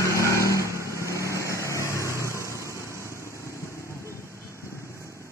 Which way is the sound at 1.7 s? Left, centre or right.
Left.